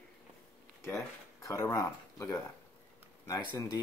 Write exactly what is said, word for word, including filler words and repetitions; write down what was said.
Okay, cut around. Look at that. Nice and deep.